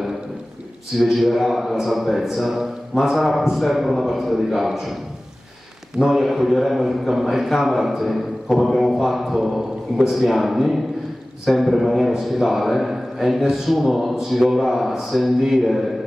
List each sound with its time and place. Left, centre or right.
1.0 s a man's voice: centre
5.9 s a man's voice: centre